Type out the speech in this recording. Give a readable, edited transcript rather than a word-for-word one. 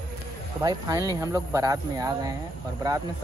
तो भाई फाइनली हम लोग बारात में आ गए हैं और बारात में।